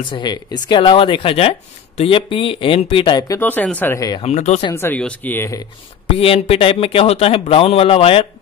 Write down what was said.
से है। इसके अलावा देखा जाए तो ये PNP type के दो सेंसर है, हमने दो सेंसर यूज किए हैं। PNP type में क्या होता है, ब्राउन वाला वायर।